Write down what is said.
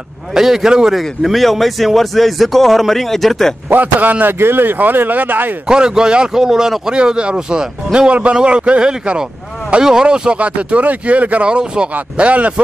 Ayay kala wareegeen. Nimiyow maysin warsiday zako oo horumarin jirta. Waa taqaanaa geeley xoolihii laga dhacay koray gooyaalka u luleenoo qoryahooda aruursadeen. Nin walbana wuxuu ka heli karo ayuu hore u soo qaatay, tooreykii heli kara hore u soo qaatay. Dagaalna.